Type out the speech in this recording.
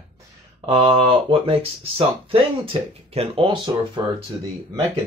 What makes something tick can also refer to the mechanism.